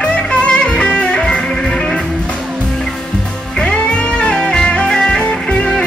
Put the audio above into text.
(no speech)